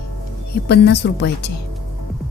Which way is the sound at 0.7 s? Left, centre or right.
Left.